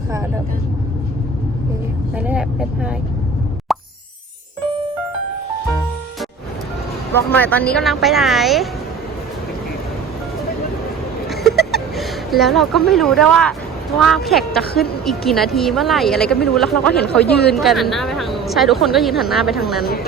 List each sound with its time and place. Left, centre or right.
2.1 s speech: centre
3.7 s plop: centre
7.1 s speech: centre
11.7 s music: centre
12.9 s speech: centre
17.2 s a woman's voice: left
17.5 s speech: centre